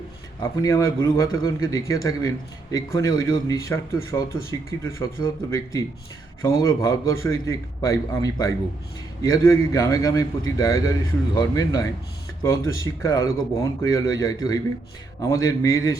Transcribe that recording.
আপনি আমার গুরুভ্রাতাগণকে দেখিয়া থাকিবেন, এক্ষণে ঐরূপ নিঃস্বার্থ সৎ শিক্ষিত শত শত ব্যক্তি সমগ্র ভারতবর্ষ হইতে আমি পাইব। ইহাদিগকে গ্রামে গ্রামে প্রতি দ্বারে দ্বারে শুধু ধর্মের নয়, পরন্তু শিক্ষার আলোক বহন করিয়া লইয়া যাইতে হইবে। আমাদের মেয়েদের।